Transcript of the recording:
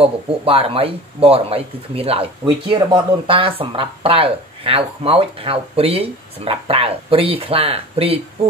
ពពួកបារមីបរមីគឺគ្មានឡើយ។ វិជារបស់ដូនតាសម្រាប់ប្រើហៅខ្មោចហៅព្រាយ សម្រាប់ប្រើព្រាយខ្លាព្រាយព